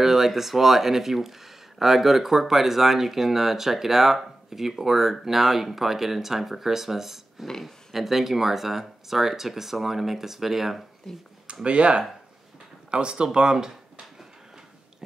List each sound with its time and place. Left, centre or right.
0.0 s speech: centre
11.6 s speech: right